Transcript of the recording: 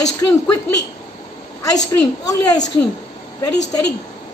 Ice cream, quickly! Ice cream, only ice cream. Ready, steady.